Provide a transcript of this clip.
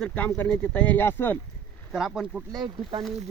जर काम करण्याची तयारी असेल तर आपण कुठल्याही ठिकाणी.